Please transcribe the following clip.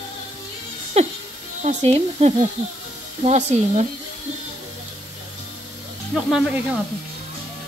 Asim? Maasim. Look, Mama, eating apple.